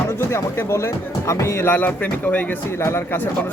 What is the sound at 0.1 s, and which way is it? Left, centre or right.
Speech, left.